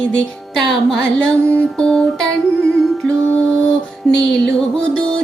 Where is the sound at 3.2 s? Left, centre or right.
Centre.